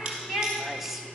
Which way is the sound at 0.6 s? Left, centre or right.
Centre.